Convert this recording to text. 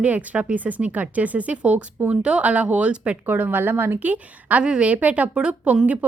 Extra పీసెస్ని cut చేసేసి fork స్పూన్తో అలా హోల్స్ పెట్టుకోవడం వల్ల మనకి అవి వేపేటప్పుడు పొంగిపో.